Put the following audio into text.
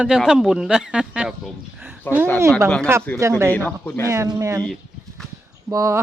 จังทำบุญได้ ครับผมซอยศาสตร์บ้านเมือง บังคับ นำซื้อลอตเตอรี่ จังใดเนาะ เนาะคุณแม่ แม่นแม่น ดี บ่